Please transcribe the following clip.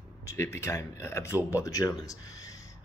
It became absorbed by the Germans.